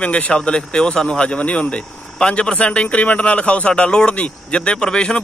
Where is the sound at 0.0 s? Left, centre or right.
Left.